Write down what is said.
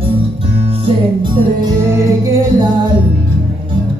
Se entregue el alma.